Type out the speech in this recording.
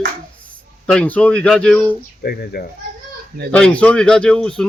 300 વીઘા જેવું, 300 વીઘા જેવું.